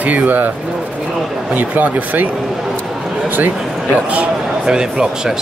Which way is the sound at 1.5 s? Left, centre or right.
Right.